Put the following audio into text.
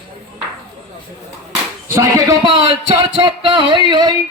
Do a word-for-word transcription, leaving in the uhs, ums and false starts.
স্ট্রাইকে গোপাল, চার ছক্কা, হই হই।